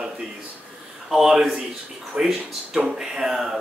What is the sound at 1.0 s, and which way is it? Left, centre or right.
Speech, centre.